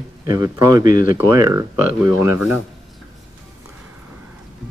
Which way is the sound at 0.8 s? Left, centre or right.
Left.